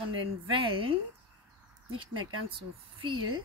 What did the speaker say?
Von den Wellen nicht mehr ganz so viel.